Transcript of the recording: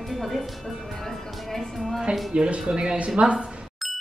竹穂です。今年もよろしくお願いします。はい、よろしくお願いします。